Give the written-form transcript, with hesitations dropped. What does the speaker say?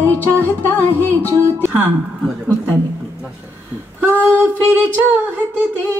चाहता है जो. हाँ, उतारे. हाँ, फिर चाहत।